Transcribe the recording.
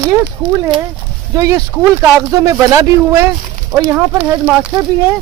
ये स्कूल है जो ये स्कूल कागजों में बना भी हुआ है और यहाँ पर हेडमास्टर भी है।